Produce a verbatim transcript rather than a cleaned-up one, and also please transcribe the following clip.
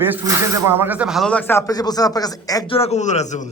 Best wishes এবং আমার কাছে ভালো লাগছে আপনি যে বলছেন আপনার কাছে এক জোড়া কবুতর আছে।